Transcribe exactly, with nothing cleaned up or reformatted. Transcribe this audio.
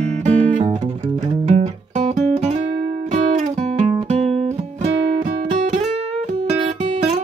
(no speech)